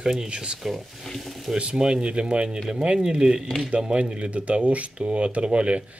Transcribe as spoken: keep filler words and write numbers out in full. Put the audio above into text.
Механического. То есть майнили, майнили, майнили и домайнили до того, что оторвали.